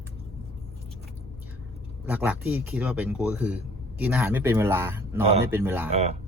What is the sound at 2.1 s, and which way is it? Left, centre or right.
Speech, centre.